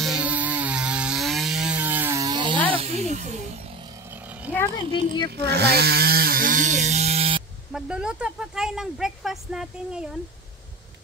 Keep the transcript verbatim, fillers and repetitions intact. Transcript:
A lot of cleaning to do. We haven't been here for like a year. Magluluto pa tayo ng breakfast natin ngayon.